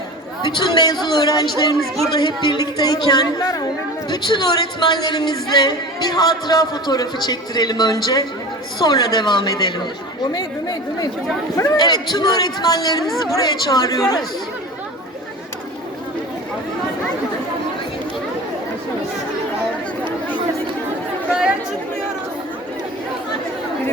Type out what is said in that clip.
Bütün mezun öğrencilerimiz burada hep birlikteyken bütün öğretmenlerimizle bir hatıra fotoğrafı çektirelim önce, sonra devam edelim. Evet, tüm öğretmenlerimizi buraya çağırıyoruz. Buraya çıkmıyoruz.